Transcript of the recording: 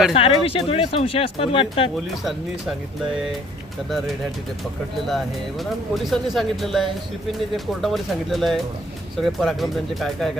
सारे विषय थोडे संशयास्पद वाटतात. पोलिसांनी सांगितलंय, त्यांना रेड हँड तिथे पकडलेलं आहे. मला पोलिसांनी सांगितलेलं आहे, सीपींनी ते कोर्टामध्ये सांगितलेलं आहे, सगळे पराक्रम त्यांचे काय काय.